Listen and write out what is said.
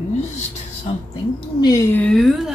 Used something new.